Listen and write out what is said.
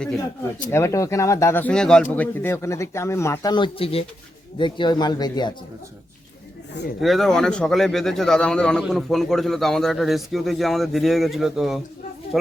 এবারটা ওখানে আমার দাদার সঙ্গে গল্প করছি, দিয়ে ওখানে দেখছি আমি মাথা নড়ছি গিয়ে দেখছি ওই মাল বেঁধে আছে। ঠিক আছে, অনেক সকালে বেঁধেছে দাদা, আমাদের অনেকক্ষণ ফোন করেছিল, তো আমাদের একটা রেস্কিউতে গিয়ে আমাদের দেরি হয়ে গেছিলো। তো।